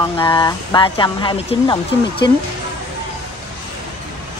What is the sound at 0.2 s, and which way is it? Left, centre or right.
Speech, centre.